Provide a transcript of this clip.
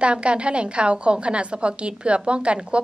ຕາມການຖະແຫຼງຂ່າວຂອງຄະນະສະເພາະກິດເພື່ອປ້ອງກັນຄວບ